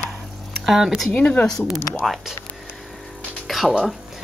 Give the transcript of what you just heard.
It's a universal white colour.